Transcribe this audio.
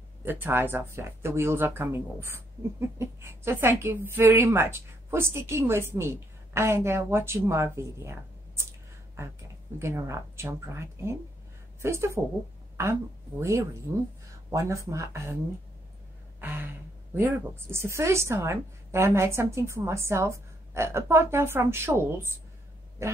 The tires are flat. The wheels are coming off. So thank you very much for sticking with me and watching my video. Okay, we're going to jump right in. First of all, I'm wearing one of my own wearables. It's the first time that I made something for myself, apart now from shawls, that